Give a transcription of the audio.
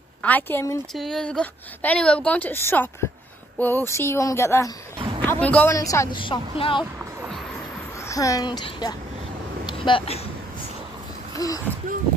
I came in 2 years ago. But anyway, we're going to the shop. We'll see you when we get there. We're going inside the shop now. And yeah. But.